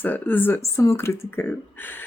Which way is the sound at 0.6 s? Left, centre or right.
Left.